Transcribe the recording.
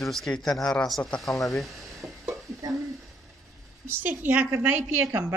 دروستکەی تەنها ڕاستە تەقەڵ نەبێ؟ شتێکی هاکەزایی پێکەم.